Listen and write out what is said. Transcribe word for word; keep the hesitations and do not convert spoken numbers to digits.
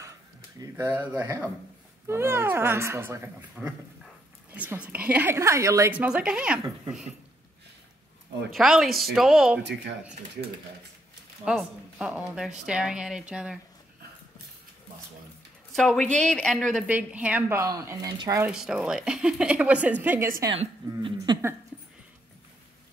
Eat the, the ham. Yeah. It smells like ham. It smells like a, yeah, now your leg smells like a ham. Oh, look. Charlie stole. The two cats. The two of the cats. Oh, uh-oh, they're staring at each other. Moss one. So we gave Ender the big ham bone, and then Charlie stole it. It was as big as him. Mm.